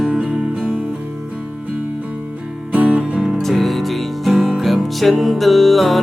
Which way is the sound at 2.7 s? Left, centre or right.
Centre.